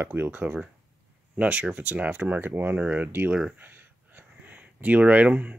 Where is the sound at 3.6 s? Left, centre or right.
Right.